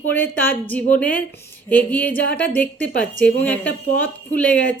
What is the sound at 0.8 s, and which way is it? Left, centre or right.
Speech, left.